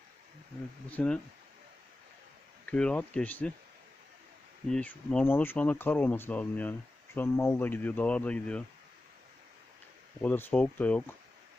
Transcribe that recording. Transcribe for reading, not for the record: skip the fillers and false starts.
Evet, bu sene köy rahat geçti. İyi, normalde şu anda kar olması lazım yani. Şu an mal da gidiyor, davar da gidiyor. O kadar soğuk da yok.